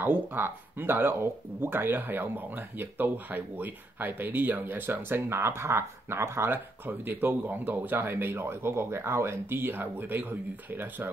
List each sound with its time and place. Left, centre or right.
0.0 s speech: right